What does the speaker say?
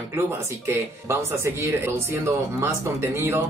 Club, así que vamos a seguir produciendo más contenido.